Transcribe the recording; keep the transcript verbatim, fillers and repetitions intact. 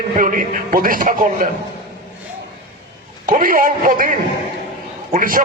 উনি প্রতিষ্ঠা করলেন। খুবই অল্প দিন, উনিশশো।